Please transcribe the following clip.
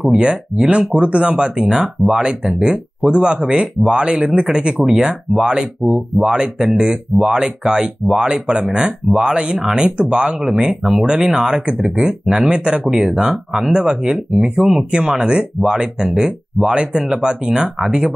கூடிய இளம் குருத்து தான் பார்த்தீங்கன்னா வாழைத்தண்டு. பொதுவாகவே வாழையிலிருந்து கிடைக்கக்கூடிய வாழைப்பூ, வாழைத்தண்டு, வாழைக்காய், வாழைப்பழம் என வாழையின் அனைத்து பாகங்களுமே நம் உடலின் ஆரோக்கியத்திற்கு நன்மை தரக்கூடியது தான். அந்த வகையில் மிகவும் முக்கியமானது வாழைத்தண்டு. வாழைத்தண்டுல பார்த்தீங்கன்னா அதிக